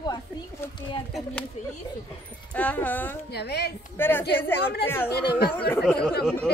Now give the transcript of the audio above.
Así porque ella también se hizo. Ajá. Ya ves. Pero es que un hombre sí tiene más fuerza que una mujer.